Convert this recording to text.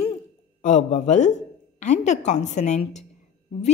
A vowel and a consonant, we